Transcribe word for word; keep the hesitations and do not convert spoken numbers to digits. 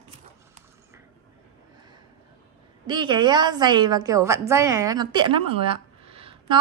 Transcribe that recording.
Đi cái giày và kiểu vặn dây này nó tiện lắm mọi người ạ. Nó.